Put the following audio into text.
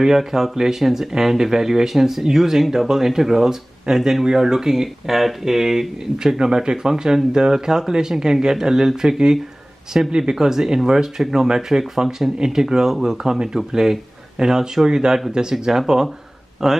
Area calculations and evaluations using double integrals, and then we are looking at a trigonometric function. The calculation can get a little tricky simply because the inverse trigonometric function integral will come into play, and I'll show you that with this example.